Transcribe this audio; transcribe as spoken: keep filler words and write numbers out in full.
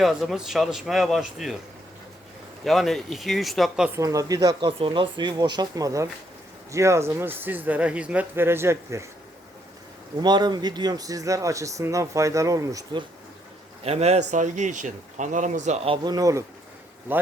Cihazımız çalışmaya başlıyor. Yani iki üç dakika sonra, bir dakika sonra suyu boşaltmadan cihazımız sizlere hizmet verecektir. Umarım videom sizler açısından faydalı olmuştur. Emeğe saygı için kanalımıza abone olup